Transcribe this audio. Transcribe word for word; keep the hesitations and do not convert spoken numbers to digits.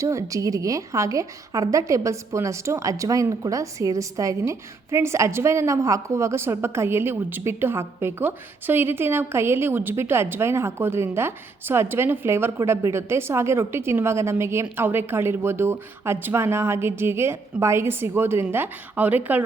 ಜೀರಿಗೆ ಹಾಗೆ ಅರ್ಧ ಟೇಬಲ್ ಸ್ಪೂನಷ್ಟು ಅಜ್ವೈನ್ ಕೂಡ ಸೇರಿಸ್ತಾ ಇದ್ದೀನಿ. ಫ್ರೆಂಡ್ಸ್, ಅಜ್ವೈನ ನಾವು ಹಾಕುವಾಗ ಸ್ವಲ್ಪ ಕೈಯಲ್ಲಿ ಉಜ್ಜಿಬಿಟ್ಟು ಹಾಕಬೇಕು. ಸೊ ಈ ರೀತಿ ನಾವು ಕೈಯಲ್ಲಿ ಉಜ್ಜಿಬಿಟ್ಟು ಅಜ್ವೈನ ಹಾಕೋದ್ರಿಂದ ಸೊ ಅಜ್ವೈನ ಫ್ಲೇವರ್ ಕೂಡ ಬಿಡುತ್ತೆ. ಸೊ ಹಾಗೆ ರೊಟ್ಟಿ ತಿನ್ನುವಾಗ ನಮಗೆ ಅವರೆಕಾಳು ಇರ್ಬೋದು, ಅಜ್ವಾನ ಹಾಗೆ ಜೀರಿಗೆ ಬಾಯಿಗೆ ಸಿಗೋದ್ರಿಂದ ಅವರೆಕಾಳು.